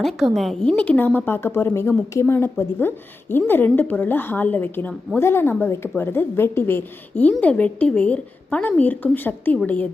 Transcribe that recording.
வணக்கங்க. இன்றைக்கி நாம் பார்க்க போகிற மிக முக்கியமான பதிவு, இந்த ரெண்டு பொருளை ஹாலில் வைக்கணும். முதல்ல நம்ம வைக்க போகிறது வெட்டிவேர். இந்த வெட்டிவேர் பணம் ஈர்க்கும் சக்தி உடையது.